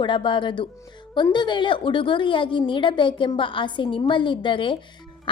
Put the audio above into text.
ಕೊಡಬಾರದು. ಒಂದು ವೇಳೆ ಉಡುಗೊರೆಯಾಗಿ ನೀಡಬೇಕೆಂಬ ಆಸೆ ನಿಮ್ಮಲ್ಲಿದ್ದರೆ.